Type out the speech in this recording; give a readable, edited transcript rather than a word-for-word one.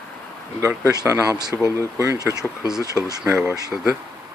4-5 tane hamsi balığı koyunca çok hızlı çalışmaya başladı.